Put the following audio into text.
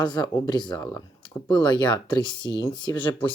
Обрізала. Купила я три сіянці, вже.